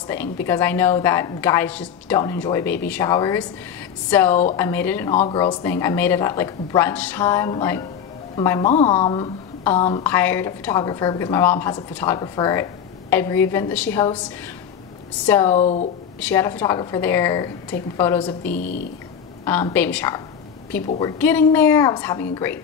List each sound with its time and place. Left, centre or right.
0.1 s a woman's voice: centre
5.1 s a woman's voice: centre
15.2 s a woman's voice: centre
15.5 s speech: left
16.2 s a woman's voice: centre
18.4 s speech: left
19.4 s a woman's voice: centre